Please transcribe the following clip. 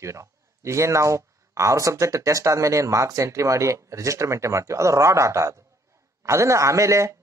ನಾವು. ಈಗೇನು ನಾವು 6 ಸಬ್ಜೆಕ್ಟ್ ಟೆಸ್ಟ್ ಆದಮೇಲೆ ಏನು ಮಾರ್ಕ್ಸ್ ಎಂಟ್ರಿ ಮಾಡಿ ರಿಜಿಸ್ಟರ್ ಮೇಂಟೈನ್ ಮಾಡ್ತೀವಿ, ಅದು ರಾ ಡಾಟಾ ಅದು. ಅದನ್ನು ಆಮೇಲೆ.